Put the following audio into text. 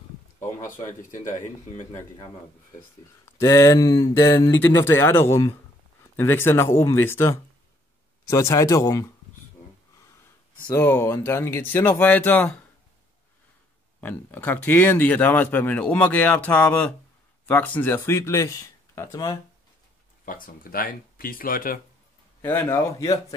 Warum hast du eigentlich den da hinten mit einer Klammer befestigt? Denn liegt er nicht auf der Erde rum. Dann wächst er nach oben, weißt du? So als Halterung. So, und dann geht's hier noch weiter. Meine Kakteen, die ich ja damals bei meiner Oma geerbt habe, wachsen sehr friedlich. Warte mal. Wachsen und gedeihen. Peace, Leute. Ja, genau. Hier.